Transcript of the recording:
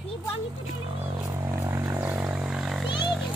Nih, buang itu dulu.